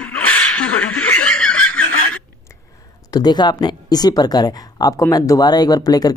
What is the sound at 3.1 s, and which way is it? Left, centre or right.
Speech, left.